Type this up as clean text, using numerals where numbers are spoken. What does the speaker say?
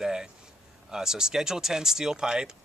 Today. So Schedule 10 steel pipe.